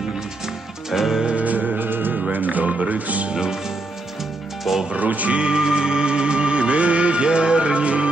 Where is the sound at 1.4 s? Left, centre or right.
Right.